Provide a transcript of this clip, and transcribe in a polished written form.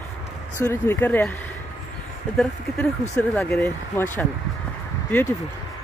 سورج نکل رہیا تے درخت کتنے خوبصورت لگ رہے، ماشاءاللہ، بیوٹیفل۔